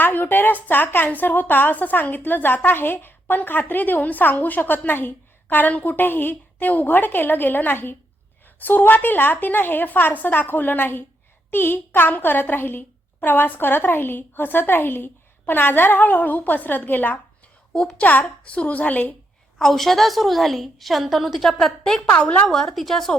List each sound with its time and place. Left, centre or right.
0.0 s a woman's voice: left
19.5 s a woman's voice: centre
21.4 s a woman's voice: centre